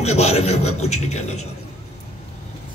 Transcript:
के बारे में मैं कुछ नहीं कहना चाहता।